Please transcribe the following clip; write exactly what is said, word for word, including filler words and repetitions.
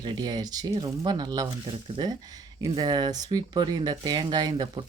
Ready ஆயிடுச்சு. ரொம்ப நல்லா வந்திருக்குது. இந்த ஸ்வீட் பொரி, இந்த தேங்காய், இந்த புட்டு.